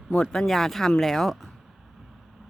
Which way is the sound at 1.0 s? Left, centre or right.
Centre.